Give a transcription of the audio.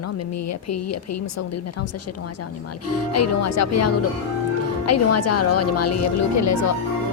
နော်မေမေရဲ့အဖေကြီးအဖေကြီးမဆုံးသေးဘူး2018တုန်းကကြောင့်ညီမလေးအဲ့ဒီတုန်းကကြောင့်ဖေရကုလို့အဲ့ဒီတုန်းကကြတော့ညီမလေးရဲ့ဘယ်လိုဖြစ်လဲဆိုတော့။